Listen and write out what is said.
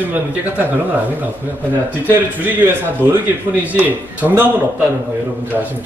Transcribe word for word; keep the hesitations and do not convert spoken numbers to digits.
깨끗한 그런 건 아닌 것 같고요. 그냥 디테일을 줄이기 위해서 한 노력일 뿐이지 정답은 없다는 거 여러분들 아시면.